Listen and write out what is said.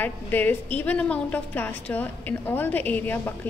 There is even amount of plaster in all the area buccally.